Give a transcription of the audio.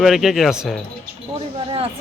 পরিবারে কে কে আছে? পরিবারে আছে।